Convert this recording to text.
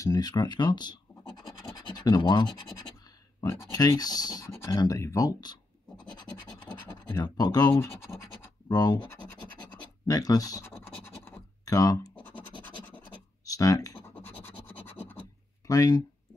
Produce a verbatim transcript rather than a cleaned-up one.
Some new scratch cards. It's been a while. Right, case and a vault. We have pot gold, roll, necklace, car, stack, plane.